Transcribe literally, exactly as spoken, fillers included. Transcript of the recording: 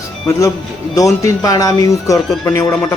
मतलब दोन तीन पानं आम्ही यूज करतो, पण एवढा मोठा.